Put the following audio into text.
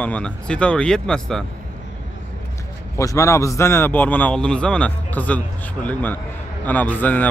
Mana svetofor yetmasdan. Xo'sh, mana bu здания bor mana oldimizda, mana qizil shifrlik mana. Ana bu здания.